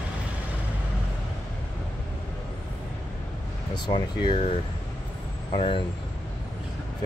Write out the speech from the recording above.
This one here, 100.